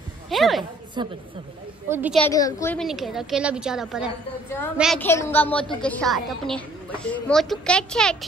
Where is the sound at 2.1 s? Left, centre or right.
Centre.